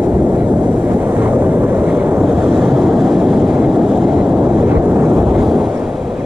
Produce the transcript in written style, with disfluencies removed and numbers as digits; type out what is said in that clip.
(no speech)